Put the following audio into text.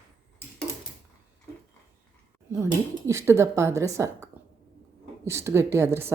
ನೋಡಿ, ಇಷ್ಟು ದಪ್ಪ ಆದರೆ ಸಾಕು, ಇಷ್ಟು ಗಟ್ಟಿ ಆದರೆ ಸಾಕು.